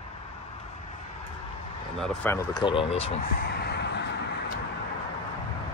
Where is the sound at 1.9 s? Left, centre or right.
Centre; by 4.4 s left.